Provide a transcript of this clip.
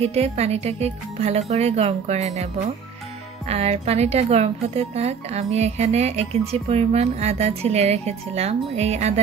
হিটে পানিটাকে খুব ভালো করে গরম করে নেব। আর পানিটা গরম হতে থাক, আমি এখানে 1 ইঞ্চি পরিমাণ আদা ছিলে রেখেছিলাম। এই আদা।